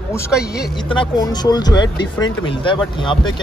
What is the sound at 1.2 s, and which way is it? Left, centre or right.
A man's voice, centre.